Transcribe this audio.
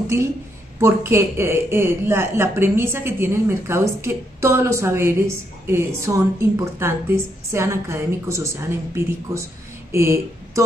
Útil porque la premisa que tiene el mercado es que todos los saberes son importantes, sean académicos o sean empíricos.